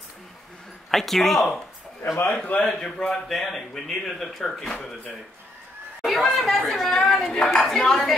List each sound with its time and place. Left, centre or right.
0.9 s a man's voice: centre
2.3 s a man's voice: left
2.6 s a man's voice: centre
6.0 s speech: centre